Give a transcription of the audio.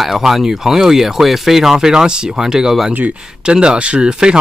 的话，女朋友也会非常非常喜欢这个玩具，真的是非常。